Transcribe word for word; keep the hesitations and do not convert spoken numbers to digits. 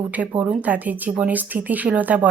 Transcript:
উঠে পড়ুন, তাতে জীবনের স্থিতিশীলতা।